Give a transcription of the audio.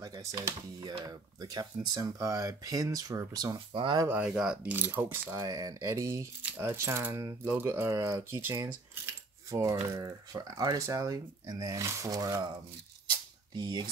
Like I said, the Captain Senpai pins for Persona 5. I got the Hokusai and Eddie Chan logo or keychains for Artist Alley, and then for the